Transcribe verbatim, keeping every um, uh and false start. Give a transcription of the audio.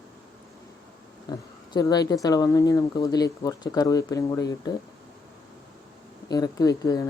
ചെറുതായിട്ട് തിള വന്നു. ഇനി നമുക്ക് ഇതിലേക്ക് കുറച്ച് കറിവേപ്പിലയും കൂടി ഇട്ട് ഇറക്കി വെക്കുകയാണ്.